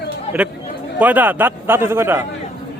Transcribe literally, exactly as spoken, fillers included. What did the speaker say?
এটা কয় দাঁত? দাঁত দাঁত হয়েছে কয়টা?